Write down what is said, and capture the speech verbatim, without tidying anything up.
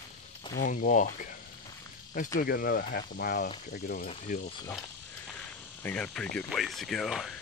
Long walk. I still got another half a mile after I get over that hill, so I got a pretty good ways to go.